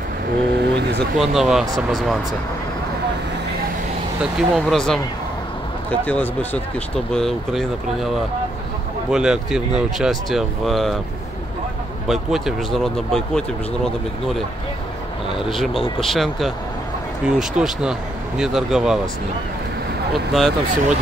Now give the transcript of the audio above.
У незаконного самозванца. Таким образом, хотелось бы все-таки, чтобы Украина приняла более активное участие в бойкоте, в международном бойкоте, в международном игноре режима Лукашенко и уж точно не торговала с ним. Вот на этом сегодня.